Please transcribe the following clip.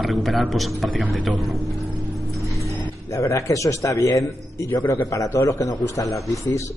Recuperar pues prácticamente todo, ¿no? La verdad es que eso está bien y yo creo que para todos los que nos gustan las bicis.